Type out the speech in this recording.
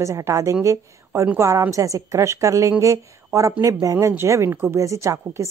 से हटा देंगे और इनको आराम से ऐसे क्रश कर लेंगे। और अपने बैंगन जो है इनको भी ऐसे चाकू की।